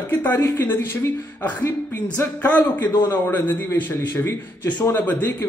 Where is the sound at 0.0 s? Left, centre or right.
Left.